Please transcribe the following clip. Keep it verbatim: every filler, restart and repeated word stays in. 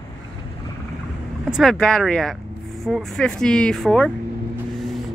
What's my battery at? fifty-four?